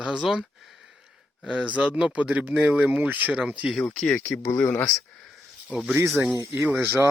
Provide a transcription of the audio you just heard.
Газон. Заодно подрібнили мульчером ті гілки, які були у нас обрізані і лежали.